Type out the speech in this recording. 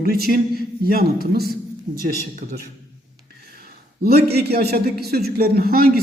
Için yanıtımız C şıkkıdır. Lık eki aşağıdaki sözcüklerin hangisi